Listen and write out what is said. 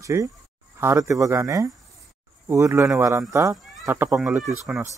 హారతి ఇవ్వగానే ఊర్లోని వారంతా తట్ట పొంగళ్ళు తీసుకుని వస్తారు.